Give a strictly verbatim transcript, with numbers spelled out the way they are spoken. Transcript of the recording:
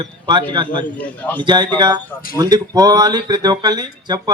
Party కాదు మరి. నిజాయితీగా ముందుకు పోవాలి, ప్రతి ఒక్కరిని చెప్పాలి.